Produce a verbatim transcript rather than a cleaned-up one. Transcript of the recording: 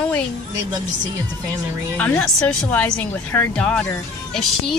They'd love to see you at the family reunion. I'm not socializing with her daughter. If she's